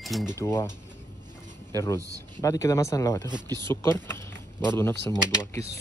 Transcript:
بتوع الرز. بعد كده مثلا لو هتاخد كيس سكر برضو نفس الموضوع، كيس.